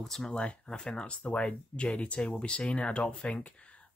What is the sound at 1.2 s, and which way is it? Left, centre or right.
Speech, left.